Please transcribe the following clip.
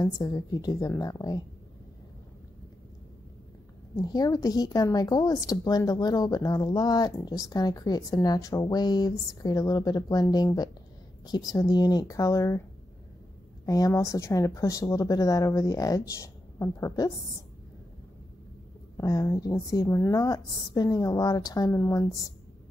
If you do them that way. And here with the heat gun, my goal is to blend a little, but not a lot, and just kind of create some natural waves, create a little bit of blending, but keep some of the unique color. I am also trying to push a little bit of that over the edge on purpose. You can see we're not spending a lot of time in one